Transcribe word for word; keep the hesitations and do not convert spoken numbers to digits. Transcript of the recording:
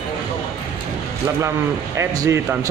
năm mươi lăm ét giê tám.